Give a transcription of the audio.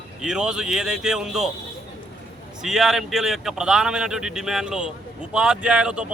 ఈరోజు ఏదైతే ఉందో సిఆర్ఎంటీల యొక్క ప్రధానమైనటువంటి డిమాండ్లు ఉపాధ్యాయులతో.